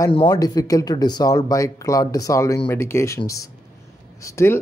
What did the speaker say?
And more difficult to dissolve by clot dissolving medications. Still,